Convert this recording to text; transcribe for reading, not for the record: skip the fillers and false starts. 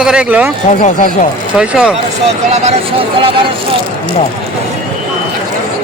করে এগুলো? 600, 600। 600।